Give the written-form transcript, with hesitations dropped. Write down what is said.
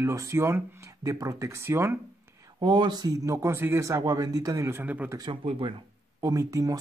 Loción de protección, o si no consigues agua bendita ni loción de protección, pues bueno, omitimos.